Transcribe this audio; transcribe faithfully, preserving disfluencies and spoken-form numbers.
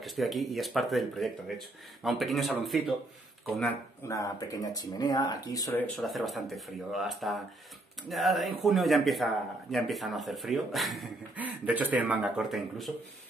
Que estoy aquí y es parte del proyecto, de hecho. Va un pequeño saloncito con una, una pequeña chimenea. Aquí suele, suele hacer bastante frío. Hasta en junio ya empieza, ya empieza a no hacer frío. De hecho, estoy en manga corta incluso.